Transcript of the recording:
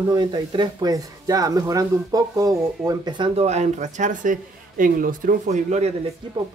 93, pues ya mejorando un poco o empezando a enracharse en los triunfos y glorias del equipo.